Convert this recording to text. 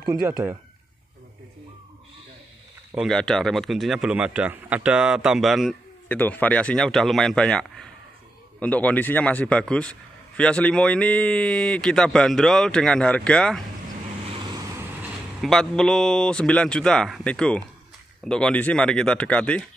Kunci ada ya? Oh, nggak ada, remote kuncinya belum ada. Ada tambahan itu, variasinya udah lumayan banyak. Untuk kondisinya masih bagus. Vios Limo ini kita bandrol dengan harga 49 juta nego. Untuk kondisi mari kita dekati.